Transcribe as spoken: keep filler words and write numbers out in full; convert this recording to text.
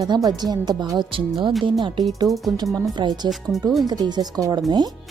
కదా బజ్జీ ఎంత బాగా వచ్చిందో. దీన్ని అటు ఇటు కొంచెం మనం ఫ్రై చేసుకుంటూ ఇంకా తీసేసుకోవడమే.